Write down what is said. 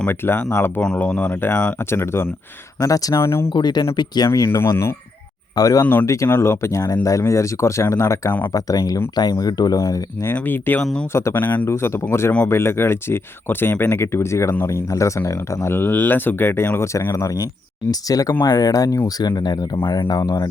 പറ്റില്ല, നാളെ പോകണല്ലോ എന്ന് പറഞ്ഞിട്ട് ആ അച്ഛന്റെ അടുത്ത് പറഞ്ഞു. എന്നിട്ട് അച്ഛനവനും കൂടിയിട്ട് എന്നെ പിക്ക് ചെയ്യാൻ വീണ്ടും വന്നു. അവർ വന്നുകൊണ്ടിരിക്കണുള്ളൂ. അപ്പോൾ ഞാൻ എന്തായാലും വിചാരിച്ചു കുറച്ചങ്ങോട്ട് നടക്കാം, അപ്പോൾ അത്രയെങ്കിലും ടൈം കിട്ടുമല്ലോ എന്ന്. ഞാൻ വീട്ടിൽ വന്നു, സ്വത്തപ്പനെ കണ്ടു. സ്വത്തപ്പൻ കുറച്ച് നേരം മൊബൈലിലൊക്കെ കളിച്ച് കുറച്ച് കഴിഞ്ഞപ്പോൾ എന്നെ കെട്ടിപ്പിടിച്ച് കിടന്നുറങ്ങി. നല്ല രസമുണ്ടായിരുന്നു കേട്ടോ. നല്ല സുഖമായിട്ട് ഞങ്ങൾ കുറച്ച് നേരം കിടന്നുറങ്ങി. ഇൻസ്റ്റയിലൊക്കെ മഴയുടെ ന്യൂസ് കണ്ടിട്ടുണ്ടായിരുന്നു കേട്ടോ, മഴ ഉണ്ടാവുമെന്ന് പറഞ്ഞിട്ട്.